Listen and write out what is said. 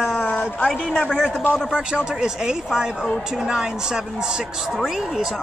ID number here at the Baldwin Park Shelter is A5029763. He's an